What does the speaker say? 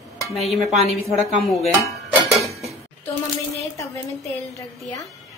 Maggi में पानी भी थोड़ा कम हो गया। तो मम्मी ने तवे में तेल रख दिया।